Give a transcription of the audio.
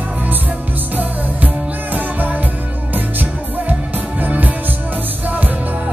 Step to start, little by little we chip away, and there's no stopping.